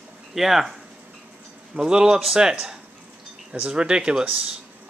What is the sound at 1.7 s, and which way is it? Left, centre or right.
Speech, centre.